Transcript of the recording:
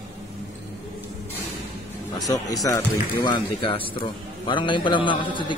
Pasok isa, 21, De Castro. Parang ngayon pa lang makashoot si De